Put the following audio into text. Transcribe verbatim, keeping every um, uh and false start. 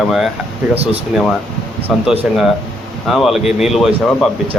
హ్యాపీగా చూసుకునేమా, సంతోషంగా వాళ్ళకి నీళ్ళు పోసామా, పంపించామా.